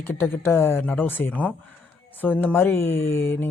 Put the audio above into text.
கிட்ட கிட்ட நடவு செய்கிறோம். ஸோ இந்த மாதிரி நீங்கள்.